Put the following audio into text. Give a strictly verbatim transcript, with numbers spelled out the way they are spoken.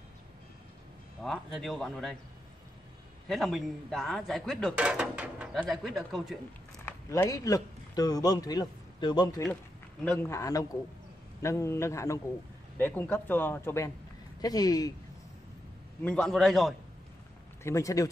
Đó, dây radio vặn vào đây. Thế là mình đã giải quyết được, đã giải quyết được câu chuyện lấy lực từ bơm thủy lực, từ bơm thủy lực nâng hạ nông cụ, nâng nâng hạ nông cụ để cung cấp cho cho ben. Thế thì mình vặn vào đây rồi thì mình sẽ điều